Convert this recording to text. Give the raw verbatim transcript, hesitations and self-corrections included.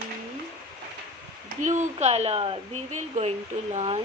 Blue color. We will going to learn.